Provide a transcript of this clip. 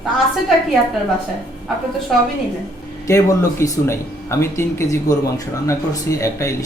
তা আছেটা কি আপনার বাসায়? আপনি তো সবই নিলেন। কে বলল কিছু নাই? আমি 3 কেজি গরু মাংস রান্না করছি, একটা ইলিশ।